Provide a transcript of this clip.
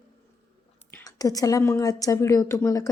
तर चला मग आजचा व्हिडिओ तुम्हाला.